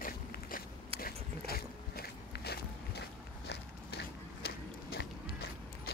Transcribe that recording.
블루라고.